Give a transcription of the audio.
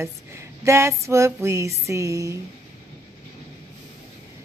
That's what we see.